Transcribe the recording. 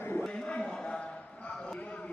ไม่หมดครับ